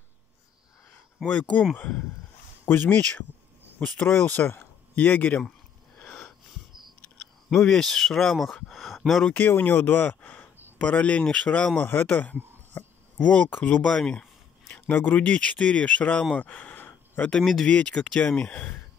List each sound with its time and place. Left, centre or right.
1.2 s speech: left
2.6 s speech: left
4.1 s speech: left
7.4 s speech: centre
9.5 s speech: left
13.8 s speech: centre
14.9 s speech: left
16.3 s a sound: left
17.4 s speech: centre
17.6 s speech: centre